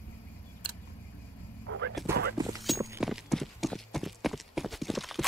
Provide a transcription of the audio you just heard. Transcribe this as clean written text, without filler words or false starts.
Move it, move it.